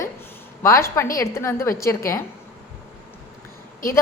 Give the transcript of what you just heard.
Wash பண்ணி எடுத்துன்னு வந்து வச்சுருக்கேன். இதை.